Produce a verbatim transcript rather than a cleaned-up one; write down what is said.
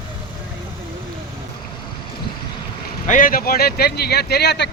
கையெழுத்த போடு, தெரிஞ்சுக்க. தெரியாத.